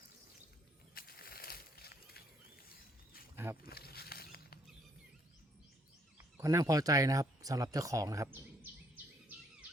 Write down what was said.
นะครับ ค่อนข้างพอใจนะครับสำหรับเจ้าของนะครับ